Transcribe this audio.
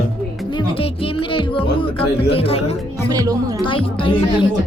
มีประเทศจีนไม่ได้ร่วมมือกับประเทศไทยนะ ไม่ได้ร่วมมือนะ ไทยมันเลย